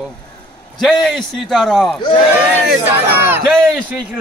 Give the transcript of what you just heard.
Jai Sitaram, Jai Srikrishna.